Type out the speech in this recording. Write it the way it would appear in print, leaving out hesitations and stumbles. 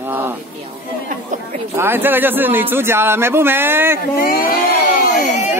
啊，来，这个就是女主角了，美不美？美。